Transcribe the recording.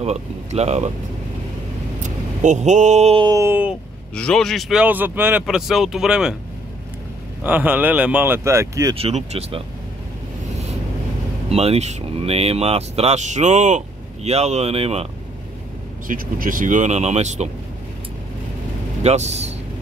Мотляват. Охо! Жожи стоял зад мене през цялото време. Аха, леле, мале, тая кия черупчеста. Ма нищо, нема страшно. Ядо е нема. Всичко, че си дойна на место. Газ.